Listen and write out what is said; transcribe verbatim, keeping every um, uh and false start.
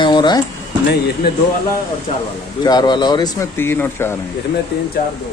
और है? नहीं, इसमें दो वाला और चार वाला, दो चार वाला, और इसमें तीन और चार है। इसमें तीन चार दो।